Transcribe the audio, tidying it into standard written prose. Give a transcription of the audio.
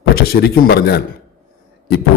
പക്ഷെ ശരിക്കും പറഞ്ഞാൽ ഇപ്പോൾ